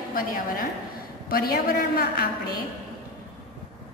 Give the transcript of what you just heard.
પર્યાવરણ. પર્યાવરણમાં આપણે